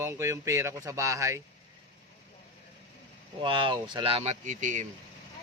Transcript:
Ko yung pera ko sa bahay. Wow, salamat ATM.